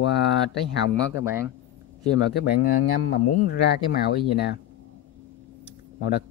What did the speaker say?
Trái hồng á các bạn, khi mà các bạn ngâm mà muốn ra cái màu như vậy nè, màu đặc.